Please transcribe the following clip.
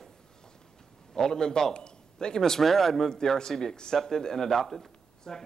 Alderman Baum. Thank you, Mr. Mayor. I'd move that the RC be accepted and adopted. Second.